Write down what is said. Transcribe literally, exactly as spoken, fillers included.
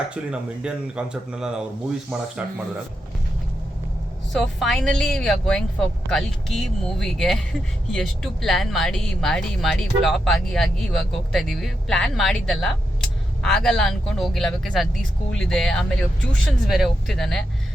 Actually ನಮ್ಮ Indian ಕಾನ್ಸೆಪ್ಟ್ನೆಲ್ಲ ಅವ್ರು movies ಮಾಡಕ್ ಸ್ಟಾರ್ಟ್ ಮಾಡಿದ್ರೆ. So finally we are going for ಕಲ್ಕಿ ಮೂವಿಗೆ. ಎಷ್ಟು ಪ್ಲ್ಯಾನ್ ಮಾಡಿ ಮಾಡಿ ಮಾಡಿ ಫ್ಲಾಪ್ ಆಗಿ ಆಗಿ ಇವಾಗ ಹೋಗ್ತಾ ಇದ್ದೀವಿ. ಪ್ಲ್ಯಾನ್ ಮಾಡಿದ್ದಲ್ಲ, ಆಗಲ್ಲ ಅಂದ್ಕೊಂಡು ಹೋಗಿಲ್ಲ, because ಅದ್ದಿ ಸ್ಕೂಲ್ ಇದೆ, ಆಮೇಲೆ ಇವಾಗ ಟ್ಯೂಷನ್ಸ್ ಬೇರೆ ಹೋಗ್ತಿದ್ದಾನೆ.